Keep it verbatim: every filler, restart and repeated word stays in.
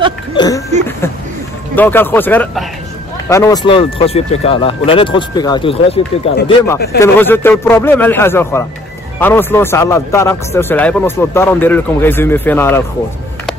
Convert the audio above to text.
Donc الخوت غير غنوصلوا دخلت في بيكالا ولا لا دخلت في بيكالا، دخلت في بيكالا، ديما كنغوزوتيو ال problème على الحاجة الأخرى. غنوصلوا ان شاء الله للدار، نقصيو شي لعيبة، نوصلوا للدار ونديروا لكم résumé final الخوت.